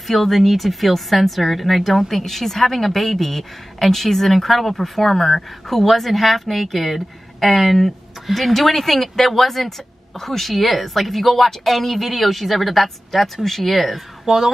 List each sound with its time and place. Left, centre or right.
0.0 s a woman's voice: centre
14.2 s speech: centre